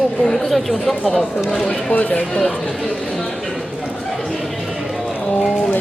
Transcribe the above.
왜 이렇게 잘 찍었어? 봐봐. 보여줘, 보여줘. 오.